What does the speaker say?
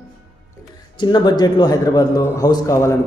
చిన్న బడ్జెట్లో హైదరాబాద్లో హౌస్ కావాలను.